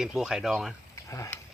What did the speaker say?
กินปูไข่ดองนะ